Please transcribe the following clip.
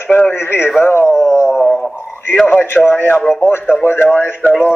Spero di sì, però io faccio la mia proposta, poi devono essere loro.